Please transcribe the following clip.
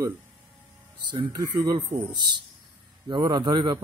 Centrifugal force यावर आधारित आपण.